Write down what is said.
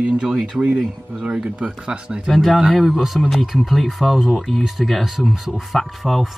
Enjoyed reading. It was a very good book, fascinating. Then down here we've got some of the complete files, or you used to get some sort of fact file.